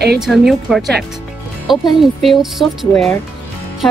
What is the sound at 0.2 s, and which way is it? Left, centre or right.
Speech, centre.